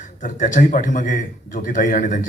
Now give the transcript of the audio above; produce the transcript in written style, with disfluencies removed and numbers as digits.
तर त्याच्याही पाठीमागे ज्योतिताई आणि त्यांची.